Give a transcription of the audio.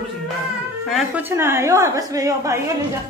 हाँ, कुछ ना है, यो है बस वे, यो भाई, यो ले जा।